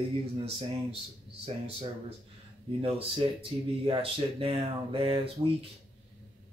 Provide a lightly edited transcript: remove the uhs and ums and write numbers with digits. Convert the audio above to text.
They're using the same servers. You know, Set TV got shut down last week.